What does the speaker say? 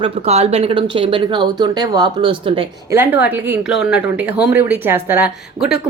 అప్పుడప్పుడు కాలు బెనకడం, చేయి బెనకడం అవుతుంటే వాపులు వస్తుంటాయి. ఇలాంటి వాటికి ఇంట్లో ఉన్నటువంటి హోమ్ రెమెడీ చేస్తారా? గుటుక్కు.